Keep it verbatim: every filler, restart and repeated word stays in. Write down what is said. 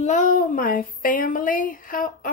Hello, my family. How